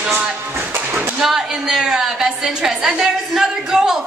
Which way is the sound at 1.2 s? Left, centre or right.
Centre.